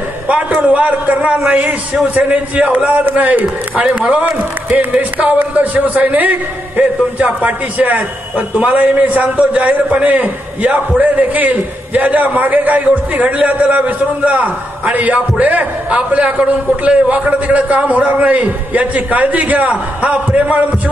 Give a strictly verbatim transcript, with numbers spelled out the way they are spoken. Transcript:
पाठून वार करणार नाही, शिवसेनेची औलाद नाही. आणि म्हणून हे निष्ठावंत शिवसैनिक हे तुमच्या पाठीशी आहेत. पण तुम्हालाही मी सांगतो जाहीरपणे, यापुढे देखील ज्या ज्या मागे काही गोष्टी घडल्या त्याला विसरून जा आणि यापुढे आपल्याकडून कुठलंही वाकडं तिकडे काम होणार नाही याची काळजी घ्या. हा प्रेमळ.